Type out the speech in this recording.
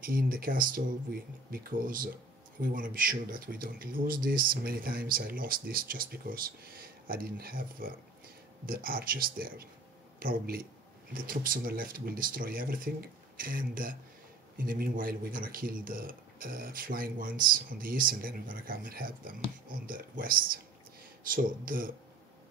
In the castle, because we want to be sure that we don't lose this. Many times I lost this just because I didn't have the archers there. Probably the troops on the left will destroy everything, and in the meanwhile we're gonna kill the flying ones on the east, and then we're gonna come and have them on the west. So the